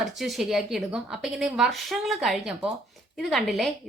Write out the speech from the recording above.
പറിച്ച് ശരിയാക്കി എടുക്കും. അപ്പം ഇങ്ങനെ വർഷങ്ങൾ കഴിഞ്ഞപ്പോൾ ഇത് കണ്ടില്ലേ,